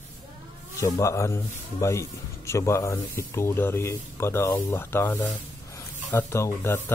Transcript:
Cobaan, baik cobaan itu daripada Allah Ta'ala atau datang.